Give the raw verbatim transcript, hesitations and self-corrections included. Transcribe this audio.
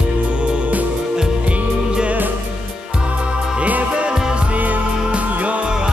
You're an angel, heaven is in your